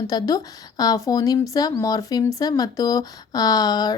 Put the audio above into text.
ಅಂಥದ್ದು ಫೋನಿಮ್ಸ್, ಮಾರ್ಫಿಮ್ಸ್ ಮತ್ತು.